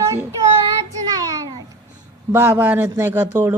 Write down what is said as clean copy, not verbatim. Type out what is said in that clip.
तोच नाही आणत. बाबा आणत नाही का तोडून?